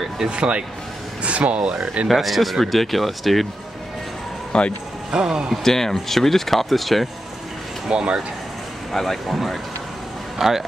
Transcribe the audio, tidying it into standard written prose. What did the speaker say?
is like smaller in diameter. That's just ridiculous, dude. Like, damn. Should we just cop this chair? Walmart. I like Walmart.